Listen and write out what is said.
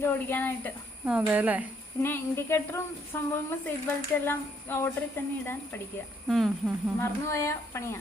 ഓടിക്കാനായിട്ട്. അതെ അല്ലേ? പിന്നെ ഇൻഡിക്കേറ്ററും സംഭവങ്ങളും സീറ്റ് ബെൽറ്റ് എല്ലാം ഓർഡറിൽ തന്നെ ഇടാൻ പഠിക്കുക. മറന്നുപോയ പണിയാ.